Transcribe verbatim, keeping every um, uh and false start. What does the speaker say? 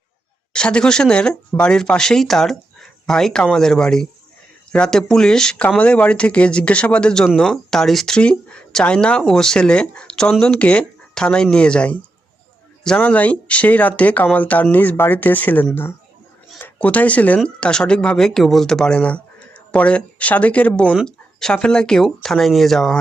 সাদিক হোসেনের বাড়ির পাশেই তার ভাই কামালের বাড়ি। রাতে পুলিশ কামালের বাড়ি থেকে জিজ্ঞাসাবাদের জন্য তার স্ত্রী চায়না ও ছেলে চন্দনকে থানায় নিয়ে যায়। জানা যায়, সেই রাতে কামাল তার নিজ বাড়িতে ছিলেন না। কোথায় ছিলেন তা সঠিকভাবে কেউ বলতে পারে না। পরে সাদেকের বোন সাফেলাকেও থানায় নিয়ে যাওয়া হয়।